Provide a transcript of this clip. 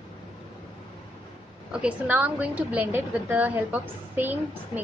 Okay, so now I'm going to blend it with the help of same